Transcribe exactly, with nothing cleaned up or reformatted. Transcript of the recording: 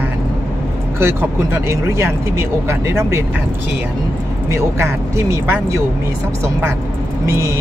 เคยขอบคุณตนเองหรือยังที่มีโอกาสได้ร่ำเรียนอ่านเขียน มีโอกาสที่มีบ้านอยู่ มีทรัพย์สมบัติ มี